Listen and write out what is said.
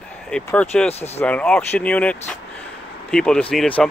A purchase. This is not an auction unit. People just needed something.